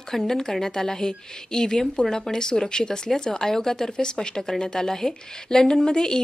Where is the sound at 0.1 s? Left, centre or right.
Centre.